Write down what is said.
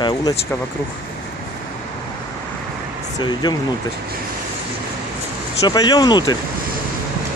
Улочка вокруг. Все, идем внутрь. Что, пойдем внутрь?